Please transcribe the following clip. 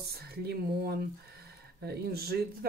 Лимон, инжир.